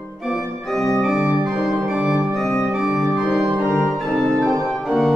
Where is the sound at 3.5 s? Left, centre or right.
Right.